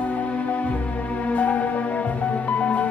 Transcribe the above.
(no speech)